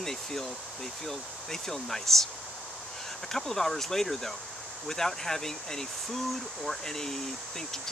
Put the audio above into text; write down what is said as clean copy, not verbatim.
They feel nice. A couple of hours later, though, without having any food or anything to